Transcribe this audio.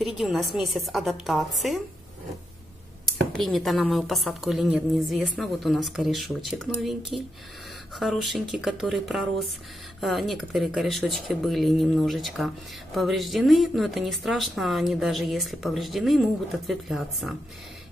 Впереди у нас месяц адаптации. Примет она мою посадку или нет, неизвестно. Вот у нас корешочек новенький, хорошенький, который пророс. Некоторые корешочки были немножечко повреждены, но это не страшно, они даже если повреждены, могут ответвляться.